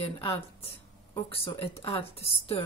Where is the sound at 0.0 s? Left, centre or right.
Left.